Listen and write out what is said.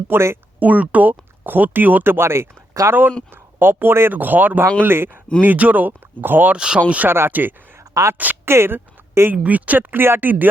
উপরে উল্টো ক্ষতি হতে পারে, কারণ অপরের ঘর ভাঙলে নিজেরও ঘর সংসার আছে। আজকের এই বিচ্ছেদ ক্রিয়াটি।